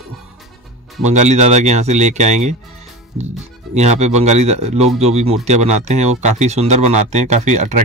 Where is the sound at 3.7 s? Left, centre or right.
Right.